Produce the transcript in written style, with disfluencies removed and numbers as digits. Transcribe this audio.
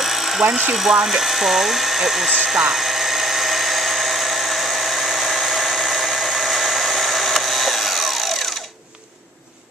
Once you've wound it full, it will stop.